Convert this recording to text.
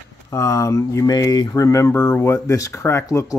You may remember what this crack looked